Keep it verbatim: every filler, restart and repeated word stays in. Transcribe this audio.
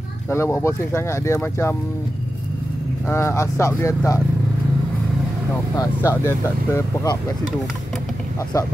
Kalau buat bersih sangat dia macam uh, asap dia tak no, asap dia tak terperap kat situ. Asap.